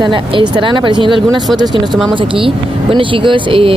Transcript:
Estarán apareciendo algunas fotos que nos tomamos aquí. Bueno chicos,